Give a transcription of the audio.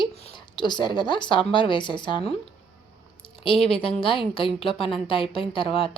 చూసారు కదా, సాంబార్ వేసేసాను. ఈ విధంగా ఇంకా ఇంట్లో పని అంతా అయిపోయిన తర్వాత.